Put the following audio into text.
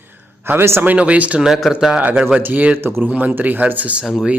હવે સમયનો વેસ્ટ ન કરતા આગળ વધીએ તો ગૃહમંત્રી હર્ષ સંઘવી.